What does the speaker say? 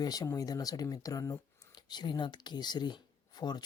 अशा मैदानासाठी मित्रांनो, श्रीनाथ केसरी.